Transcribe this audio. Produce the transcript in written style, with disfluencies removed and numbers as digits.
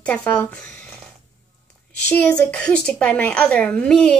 Defo. She is Acoustic by my other me.